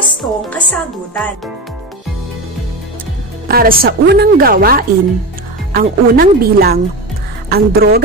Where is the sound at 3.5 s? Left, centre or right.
Centre.